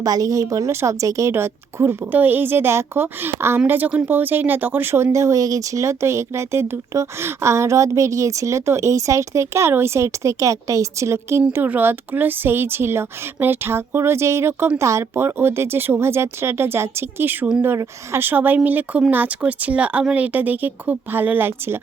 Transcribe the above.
বালিঘাই বললো সব জায়গায় রথ ঘুরবো। তো এই যে দেখো, আমরা যখন পৌঁছাই না তখন সন্ধে হয়ে গেছিলো। তো এক রাতে দুটো রথ বেরিয়েছিল, তো এই সাইড থেকে আর ওই সাইড থেকে একটা এসেছিলো, কিন্তু রথগুলো সেই ছিল, মানে ঠাকুরও যেই রকম, তারপর ওদের যে শোভাযাত্রাটা যাচ্ছে কি সুন্দর, আর সবাই মিলে খুব নাচ করছিল। আমার এটা দেখে খুব ভালো লাগছিল।